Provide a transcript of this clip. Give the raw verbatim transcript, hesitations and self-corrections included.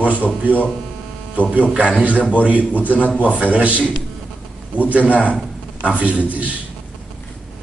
Στο οποίο, το οποίο κανείς δεν μπορεί ούτε να του αφαιρέσει, ούτε να αμφισβητήσει.